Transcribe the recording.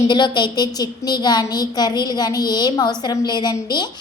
ఇందులోకైతే చట్నీ కానీ కర్రీలు కానీ ఏం అవసరం లేదండి.